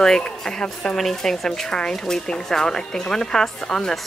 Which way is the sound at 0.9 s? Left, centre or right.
Centre.